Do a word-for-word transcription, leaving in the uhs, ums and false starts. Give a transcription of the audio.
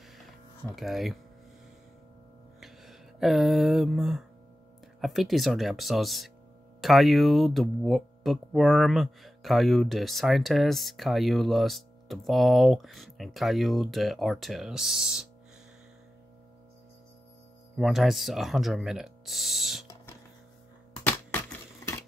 Okay. Um, I think these are the episodes. Caillou the Bookworm, Caillou the Scientist, Caillou Lost the Ball, and Caillou the Artist. Runtime is a hundred minutes.